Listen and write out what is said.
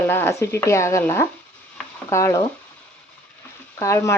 Acidity ಆಗಲ್ಲ. ಕಾಳು.